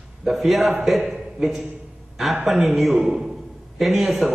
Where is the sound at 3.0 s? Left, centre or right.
Centre.